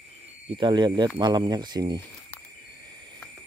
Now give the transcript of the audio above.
Kita lihat-lihat malamnya ke sini.